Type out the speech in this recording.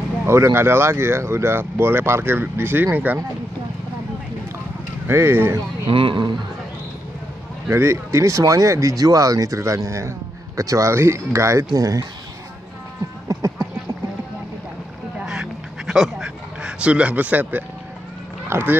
Oh, udah nggak ada lagi ya, udah boleh parkir di sini kan? Iya. Jadi ini semuanya dijual nih ceritanya ya, kecuali guide-nya. Oh, sudah beset ya. Artinya.